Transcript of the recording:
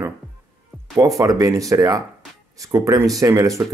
Può far bene in Serie A? Scopriamo insieme le sue